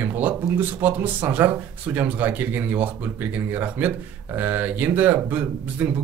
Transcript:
Болады бүгінгі сұхбатымыз. Санжар, студиямызға келгеніңе, уақыт бөліп келгеніңе рахмет. Енді біздің.